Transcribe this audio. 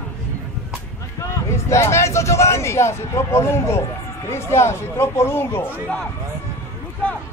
Cristian, Dai in mezzo Giovanni! Cristian, sei troppo lungo! Cristian, sei troppo lungo!